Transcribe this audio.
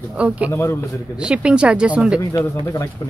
அந்த மாதிரி உள்ளது இருக்குது. ஷிப்பிங் சார்ஜஸ் உண்டு. ஷிப்பிங் சார்ஜஸ் வந்து கனெக்ட் பண்ணி.